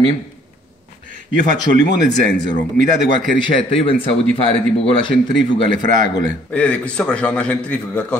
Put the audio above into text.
Io faccio limone e zenzero, mi date qualche ricetta? Io pensavo di fare tipo con la centrifuga le fragole. Vedete, qui sopra c'è una centrifuga.